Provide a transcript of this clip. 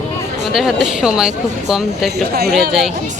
আমাদের হাতে সময় খুব কম, তো একটু ঘুরে যাই।